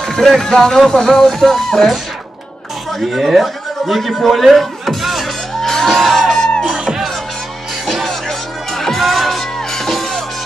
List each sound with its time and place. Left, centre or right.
0.0 s a sound: centre
0.4 s speech: centre
2.9 s a man's voice: centre
4.3 s music: centre
5.6 s music: centre
7.8 s music: centre